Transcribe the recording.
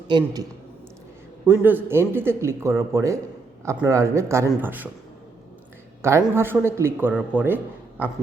N T. Windows এনটিতে click করার পরে আপনার আসবে current version. Current ভার্সনে ক্লিক করার পরে আপনি